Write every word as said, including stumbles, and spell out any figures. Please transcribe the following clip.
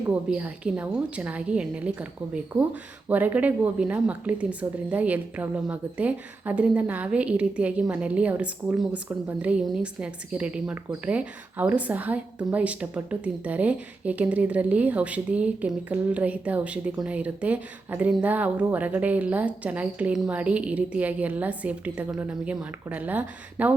ಗೋಬಿ ಹಾಕಿ ನಾವು ಚೆನ್ನಾಗಿ ಎಣ್ಣೆಯಲ್ಲಿ ಕರ್ಕೋಬೇಕು. ಹೊರಗಡೆ ಗೋಬಿನ ಮಕ್ಳಿಗೆ ತಿನ್ನಿಸೋದ್ರಿಂದ ಹೆಲ್ತ್ ಪ್ರಾಬ್ಲಮ್ ಆಗುತ್ತೆ. ಅದರಿಂದ ನಾವೇ ಈ ರೀತಿಯಾಗಿ ಮನೆಯಲ್ಲಿ ಅವರು ಸ್ಕೂಲ್ ಮುಗಿಸ್ಕೊಂಡು ಬಂದರೆ ಈವ್ನಿಂಗ್ ಸ್ನ್ಯಾಕ್ಸ್ಗೆ ರೆಡಿ ಮಾಡಿಕೊಟ್ರೆ ಅವರು ಸಹ ತುಂಬ ಇಷ್ಟಪಟ್ಟು ತಿಂತಾರೆ. ಏಕೆಂದರೆ ಇದರಲ್ಲಿ ಔಷಧಿ, ಕೆಮಿಕಲ್ ರಹಿತ ಔಷಧಿ ಗುಣ ಇರುತ್ತೆ. ಅದರಿಂದ ಅವರು ಹೊರಗಡೆ ಎಲ್ಲ ಚೆನ್ನಾಗಿ ಕ್ಲೀನ್ ಮಾಡಿ ಈ ರೀತಿಯಾಗಿ ಎಲ್ಲ ಸೇಫ್ಟಿ ತಗೊಂಡು ನಮಗೆ ಮಾಡಿಕೊಡಲ್ಲ. ನಾವು.